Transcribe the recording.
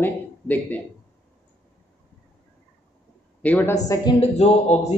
देखते हैं। ठीक है बेटा, सेकंड जो।